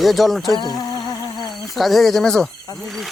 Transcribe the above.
এ জল নড়ছে তো, কাজ হয়ে গেছে মেসো।